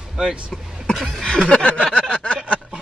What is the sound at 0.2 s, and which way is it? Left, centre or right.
Speech, right.